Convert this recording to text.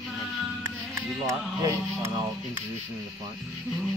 You like, and I'll introduce you in the front.